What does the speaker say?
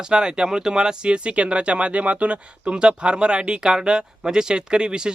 असणार आहे. त्यामुळे तुम्हाला CSC केंद्राच्या माध्यमातून तुमचं farmer ID card म्हणजे शेतकरी विशेष.